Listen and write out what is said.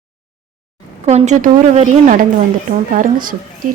கொஞ்சம் தூரம் வரையும் நடந்து வந்துட்டோம். பாருங்கள், சுற்றி.